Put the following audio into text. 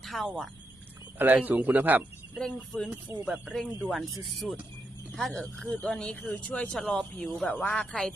เท่าอ่ะ อะไรสูงคุณภาพ เร่งฟื้นฟูแบบเร่งด่วนสุดๆ ถ้าเกิดคือตัวนี้คือช่วยชะลอผิวแบบว่าใคร